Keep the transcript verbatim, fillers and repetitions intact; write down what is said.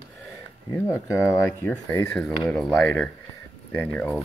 You look uh, like your face is a little lighter than your old.